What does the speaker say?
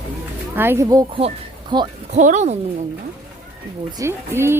아, 이게 뭐 걸어 놓는 건가? 뭐지? 이.